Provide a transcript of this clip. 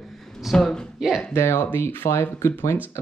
So yeah, they are the 5 good points.